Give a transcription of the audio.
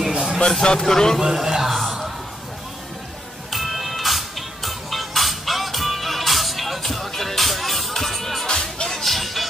50 korun.